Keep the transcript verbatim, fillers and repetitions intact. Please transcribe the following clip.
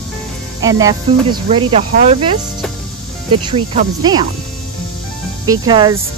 and that food is ready to harvest, the tree comes down because